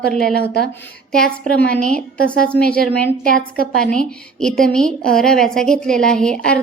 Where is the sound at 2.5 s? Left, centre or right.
Centre.